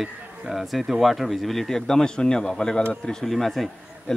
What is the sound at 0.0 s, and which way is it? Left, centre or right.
Speech, centre.